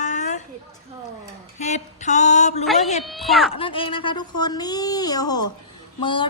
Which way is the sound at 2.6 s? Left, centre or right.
Centre.